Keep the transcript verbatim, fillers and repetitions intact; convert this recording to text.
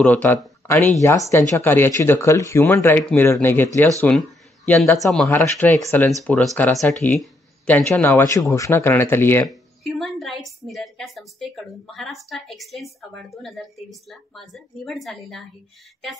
पुरवतात आणि याच त्यांच्या कार्याची दखल ह्युमन राईट मिररने घेतली असून यंदाचा महाराष्ट्र एक्सलन्स पुरस्कारासाठी त्यांच्या नावाची घोषणा करण्यात आली आहे. Human rights mirror या संस्थेकडून महाराष्ट्र एक्सलन्स अवॉर्ड दोन हजार तेवीसला माझं निवड झालेलं आहे. त्या.